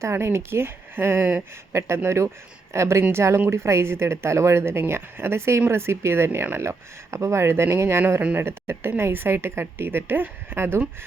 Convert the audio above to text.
എനിക്ക് പെട്ടെന്നൊരു ബ്രിഞ്ചാളും കൂടി ഫ്രൈ ചെയ്തെടുത്താലോ, വഴുതനങ്ങ, അത് സെയിം റെസിപ്പി തന്നെയാണല്ലോ. അപ്പോൾ വഴുതനങ്ങ ഞാൻ ഒരെണ്ണം എടുത്തിട്ട് നൈസായിട്ട് കട്ട് ചെയ്തിട്ട് അതും